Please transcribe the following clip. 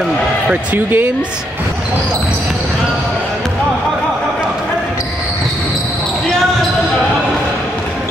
For 2 games.